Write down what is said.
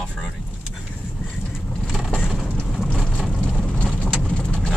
Off-roading. We're not.